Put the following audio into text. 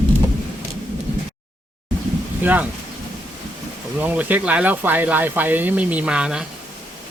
เครื่อง ผมลองไปเช็คลายแล้วไฟลายไฟนี้ไม่มีมานะ